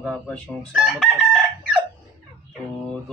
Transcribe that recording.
आपका शौक सलामत रखे। तो।